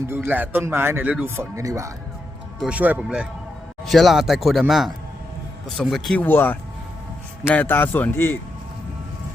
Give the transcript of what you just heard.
ดูแลต้นไม้ในฤดูฝนกันดีกว่า ตัวช่วยผมเลย เชื้อราไตรโคเดอร์มา ผสมกับขี้วัว ในอัตราส่วนที่